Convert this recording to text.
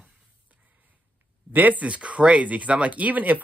This is crazy because I'm like, even if